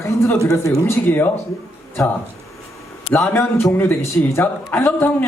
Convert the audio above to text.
힌트도 드렸어요. 음식이에요. 자, 라면 종류 대기 시작. 안성탕면.